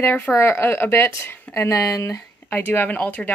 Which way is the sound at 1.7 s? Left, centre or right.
Left.